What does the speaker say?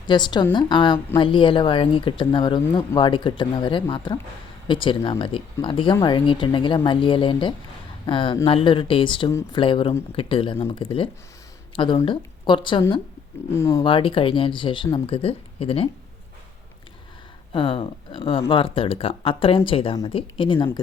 Just ഒന്ന് ആ മല്ലിയില വഴങ്ങി കിട്ടുന്നവരൊന്ന് വാടി കിട്ടുന്നവരെ മാത്രം വെച്ചിരുന്നാൽ മതി. അധികം വഴങ്ങിയിട്ടുണ്ടെങ്കിൽ ആ മല്ലിയിലേന്റെ നല്ലൊരു ടേസ്റ്റും ഫ്ലേവറും കിട്ടില്ല നമുക്കിതിൽ. അതുകൊണ്ട് കുറച്ചൊന്ന് വാടി കഴിഞ്ഞതിന് ശേഷം നമുക്കിതിനെ വാർത്തെടുക്കാം. അത്രയും ചെയ്താൽ മതി. ഇനി നമുക്ക്.